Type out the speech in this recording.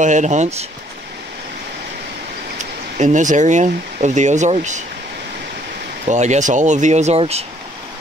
Arrowhead hunts in this area of the Ozarks. Well, I guess all of the Ozarks.